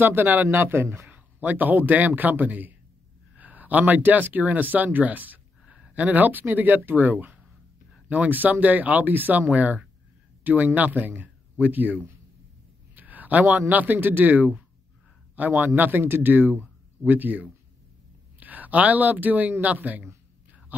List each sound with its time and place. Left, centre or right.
0.0 s speech: right
1.1 s a man's voice: right